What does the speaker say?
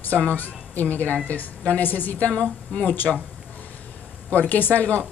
Somos inmigrantes. Lo necesitamos mucho, porque es algo